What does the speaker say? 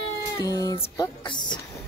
These books.